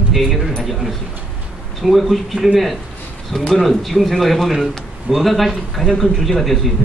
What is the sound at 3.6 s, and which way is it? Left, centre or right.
Speech, centre.